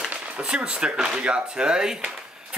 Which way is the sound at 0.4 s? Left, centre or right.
Centre.